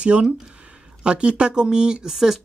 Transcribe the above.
Aquí está con mi